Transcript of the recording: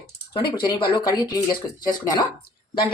చూడండి, ఇప్పుడు శనగబ్యాళ్ళు కడిగి క్లీన్ చేసుకున్నాను. దాంట్లో.